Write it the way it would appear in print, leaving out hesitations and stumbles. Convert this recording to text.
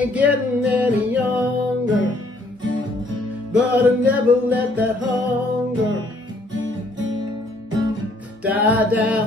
Getting any younger, but I never let that hunger die down.